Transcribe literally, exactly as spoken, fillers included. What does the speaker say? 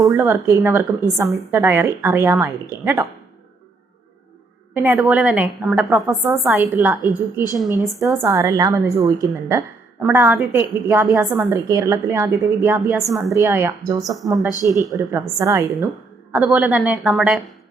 സ്കൂളിൽ വർക്ക് ചെയ്യുന്നവർക്കും ഈ സംയുക്ത ഡയറി അറിയാമായിരിക്കും കേട്ടോ. പിന്നെ അതുപോലെ തന്നെ നമ്മുടെ പ്രൊഫസേഴ്സ് ആയിട്ടുള്ള എഡ്യൂക്കേഷൻ മിനിസ്റ്റേഴ്സ് ആരെല്ലാം എന്ന് ചോദിക്കുന്നുണ്ട്. നമ്മുടെ ആദ്യത്തെ വിദ്യാഭ്യാസ മന്ത്രി, കേരളത്തിലെ ആദ്യത്തെ വിദ്യാഭ്യാസ മന്ത്രിയായ ജോസഫ് മുണ്ടശ്ശേരി ഒരു പ്രൊഫസറായിരുന്നു. അതുപോലെ തന്നെ നമ്മുടെ